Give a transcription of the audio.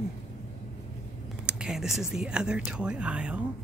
Okay, this is the other toy aisle.